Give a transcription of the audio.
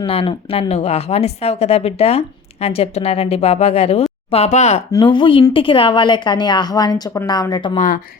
నన్ను ఆహ్వానిస్తావు కదా బిడ్డ అని చెప్తున్నారండి బాబాగారు. బాబా, నువ్వు ఇంటికి రావాలే కానీ ఆహ్వానించకుండా ఉండటమా?